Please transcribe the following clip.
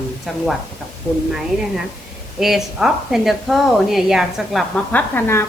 จังหวัดกับคุณไหมนะคะ Ace of Pentacle เนี่ยอยากจะกลับมาพัฒนา